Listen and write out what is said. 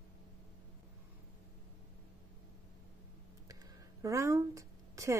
Round 10.